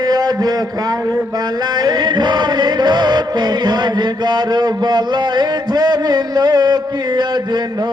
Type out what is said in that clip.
আজ কারবালায় ঝরিল কি আজ কারবালায় ঝরিল কি আজ।